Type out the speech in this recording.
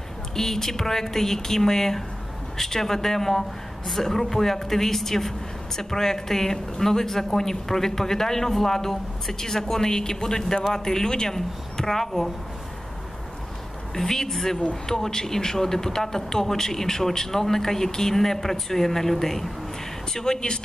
І ті проекти, які ми ще ведемо з групою активістів, це проекти нових законів про відповідальну владу, це ті закони, які будуть давати людям право відзиву того чи іншого депутата, того чи іншого чиновника, який не працює на людей. Сьогодні.